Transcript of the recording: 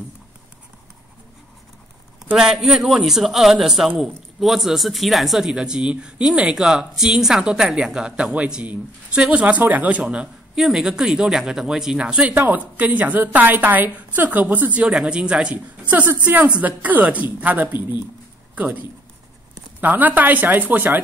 对不对？因为如果你是个2N 的生物，如果指的是体染色体的基因，你每个基因上都带两个等位基因，所以为什么要抽两颗球呢？因为每个个体都有两个等位基因啊。所以当我跟你讲这是大 A 大 A，这可不是只有两个基因在一起，这是这样子的个体它的比例，个体。然后那大 A 小 a 或小 a。